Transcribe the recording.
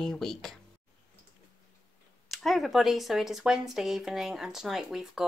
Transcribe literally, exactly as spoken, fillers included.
New week. Hi everybody, so it is Wednesday evening and tonight we've got